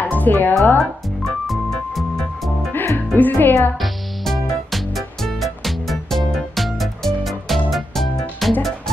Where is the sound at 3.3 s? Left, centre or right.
Left.